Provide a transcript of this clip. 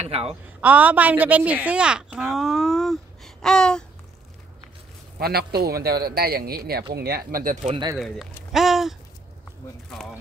เขา อ๋อใบมันจะเป็นผีเสื้อ อ๋อ เออ เพราะนอกตู้มันจะได้อย่างนี้เนี่ยพวกเนี้ยมันจะทนได้เลยเนี่ย เออ เมืองทอง